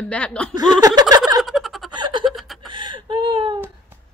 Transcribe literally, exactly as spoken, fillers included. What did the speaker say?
Back.